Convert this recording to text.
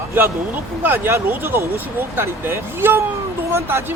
야, 너무 높은 거 아니야? 로저가 55억 달인데. 위험도만 따지면.